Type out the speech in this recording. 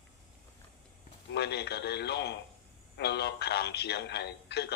มื้อนี้ก็ได้ลงล็อกข้ามเสียงให้คือเก